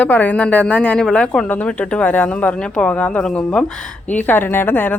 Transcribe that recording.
പറയുന്നുണ്ട്, എന്നാൽ ഞാൻ ഇവളെ കൊണ്ടുവന്ന് വിട്ടിട്ട് വരാമെന്നും പറഞ്ഞ് പോകാൻ തുടങ്ങുമ്പം ഈ കരുണയുടെ നേരെ